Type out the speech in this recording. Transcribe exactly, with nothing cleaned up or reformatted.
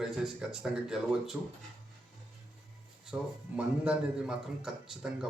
Try చేసి ఖచ్చితంగా గెలవచ్చు. సో మందు అనేది మాత్రం ఖచ్చితంగా.